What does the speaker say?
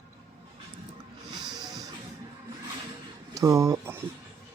তো।